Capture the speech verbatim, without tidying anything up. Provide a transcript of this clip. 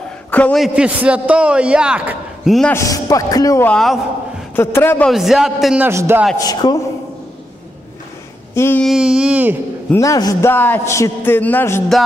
Коли після того, як нашпаклював, то треба взяти наждачку і її наждачити, наждачити.